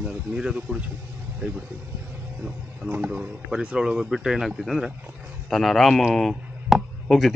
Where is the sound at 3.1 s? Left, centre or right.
Centre.